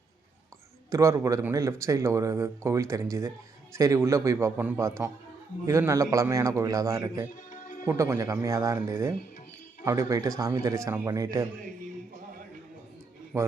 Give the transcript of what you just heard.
திருவாரூர் போகிறதுக்கு முன்னாடி லெஃப்ட் சைடில் ஒரு கோவில் தெரிஞ்சுது. சரி உள்ளே போய் பார்ப்போம்னு பார்த்தோம். இதுவும் நல்ல பழமையான கோவிலாக தான் இருக்குது. கூட்டம் கொஞ்சம் கம்மியாக தான் இருந்தது. அப்படியே போயிட்டு சாமி தரிசனம் பண்ணிவிட்டு.